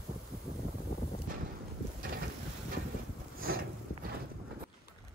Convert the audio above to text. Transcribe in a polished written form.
(no speech)